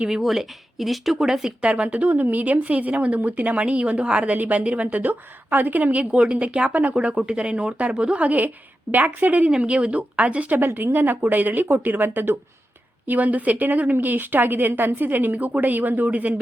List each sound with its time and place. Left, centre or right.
0.1 s speech: centre
1.6 s speech: right
1.9 s speech: right
6.1 s speech: right
9.5 s speech: right
10.6 s a woman's voice: right
13.1 s a woman's voice: right